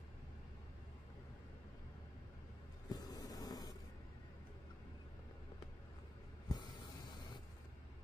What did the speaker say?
(no speech)